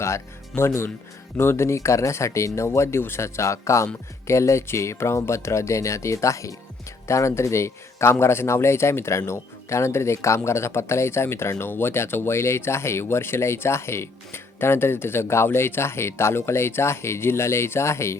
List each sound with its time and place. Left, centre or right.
0.0 s speech: left